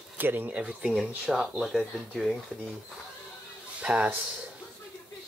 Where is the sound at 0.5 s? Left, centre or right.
Centre.